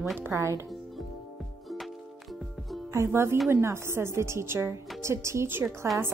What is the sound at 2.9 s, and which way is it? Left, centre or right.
A woman's voice, right.